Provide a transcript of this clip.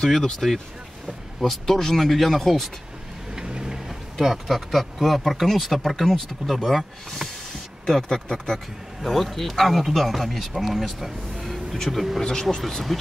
Ведов стоит. Восторженно глядя на холст. Так, куда паркануться-то, куда бы, а? Так. Да вот есть. А, вот туда, там есть, по-моему, место. Тут что-то произошло, что ли, событие?